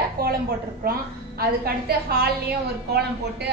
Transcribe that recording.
கோலம் போட்டிருக்கிறோம். அதுக்கடுத்து ஹால்லேயும் ஒரு கோலம் போட்டு.